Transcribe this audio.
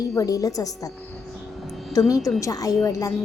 वडीलच असतात. तुम्ही तुमच्या आईवडिलांविषयी.